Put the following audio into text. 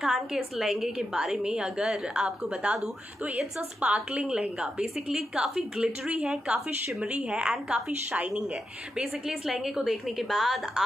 खान के इस लहंगे के बारे में अगर आपको बता दूं तो it's a sparkling lehenga. Basically काफ़ी ग्लिटरी है, काफ़ी शिमरी है एंड काफ़ी शाइनिंग है। बेसिकली इस लहंगे को देखने के बाद